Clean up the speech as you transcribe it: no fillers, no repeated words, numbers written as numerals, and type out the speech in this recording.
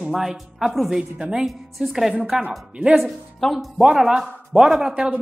Um like, aproveita e também se inscreve no canal, beleza? Então, bora lá, bora para a tela do